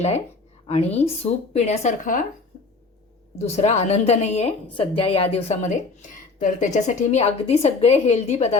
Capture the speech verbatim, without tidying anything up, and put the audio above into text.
आहे आणि सूप पिण्यासारखा दुसरा आनंद नाही आहे सध्या या दिवसामध्ये. तर त्याच्यासाठी मी अगदी सगळे हेल्दी पदार्थ.